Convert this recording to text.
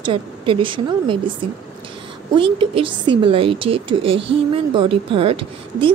traditional medicine. Owing to its similarity to a human body part, this